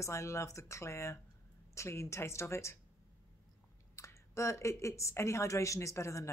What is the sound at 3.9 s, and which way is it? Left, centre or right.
Speech, left.